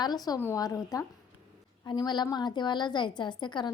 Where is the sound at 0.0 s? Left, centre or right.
Centre.